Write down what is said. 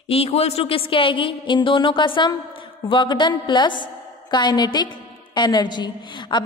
Equals to किसके आएगी, इन दोनों का sum, work done plus kinetic energy. अब।